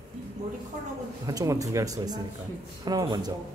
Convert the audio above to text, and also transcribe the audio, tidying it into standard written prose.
머리카락은 한쪽만 두 개 할 수가 있으니까 하나만 먼저.